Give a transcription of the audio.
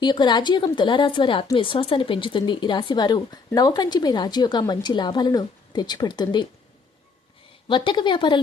ఈ యొక్క రాజయోగం తులారాశి వారి ఆత్మవిశ్వాసాన్ని పెంచుతుంది. ఈ రాశివారు నవపంచమి రాజయోగం మంచి లాభాలను తెచ్చిపెడుతుంది. వర్తక వ్యాపారాలు.